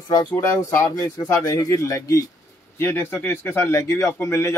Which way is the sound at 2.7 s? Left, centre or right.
Left.